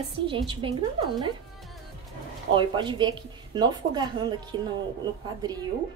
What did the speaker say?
Assim, gente, bem grandão, né? Ó, e pode ver que não ficou agarrando aqui no quadril.